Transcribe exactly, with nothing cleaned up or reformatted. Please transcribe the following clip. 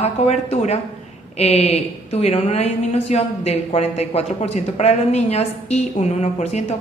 Cobertura eh, tuvieron una disminución del cuarenta y cuatro por ciento para las niñas y un uno por ciento.